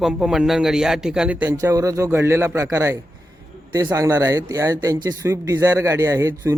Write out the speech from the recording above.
Pump Mandangad या ठिकाणी त्यांच्यावर जो घडलेला प्रकार आहे ते सांगणार आहेत. या त्यांची स्विफ्ट डिझायर गाडी आहे. जुनी.